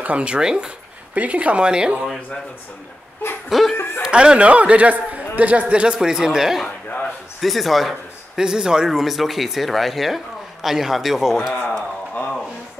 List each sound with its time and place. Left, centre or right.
0.0 s speech: centre
1.1 s speech: right
3.4 s speech: centre
3.7 s snicker: left
4.0 s speech: centre
8.4 s speech: centre